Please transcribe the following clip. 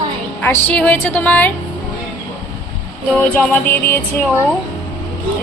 80 হয়েছে তোমার। তো জমা দিয়ে দিয়েছে ও।